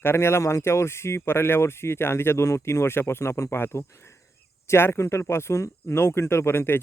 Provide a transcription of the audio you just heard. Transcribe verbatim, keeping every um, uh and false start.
कारण याला मागच्या वर्षी, पराल्या वर्षी, याच्या आधीच्या दोन तीन वर्षापासून आपण पाहतो, चार क्विंटलपासून नऊ क्विंटलपर्यंत याची.